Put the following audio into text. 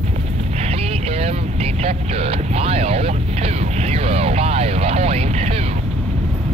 CM detector, mile 205.2.